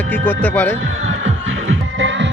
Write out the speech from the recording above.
কি করতে পারে।